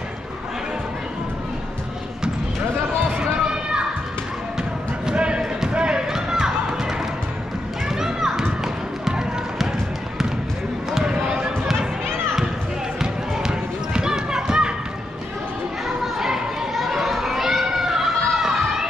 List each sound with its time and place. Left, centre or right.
3.1 s run: right
5.1 s basketball bounce: right
8.0 s children playing: centre
10.9 s basketball bounce: centre
13.0 s basketball bounce: centre
16.0 s children playing: centre